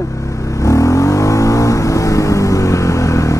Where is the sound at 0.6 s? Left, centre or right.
Left.